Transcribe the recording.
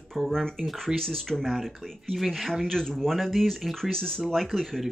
Program increases dramatically. Even having just one of these increases the likelihood of